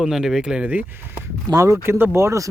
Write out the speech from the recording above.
ఉందండి వెహికల్ అనేది. మామూలుగా కింద బార్డర్స్.